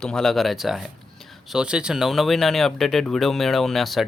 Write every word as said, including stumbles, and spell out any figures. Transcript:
तुम्हाला करायचं आहे. सो असेच नवनवीन आणि अपडेटेड व्हिडिओ मिळवण्यासाठी.